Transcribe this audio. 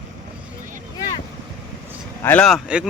आयला एक.